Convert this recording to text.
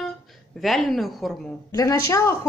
вяленую хурму. Для начала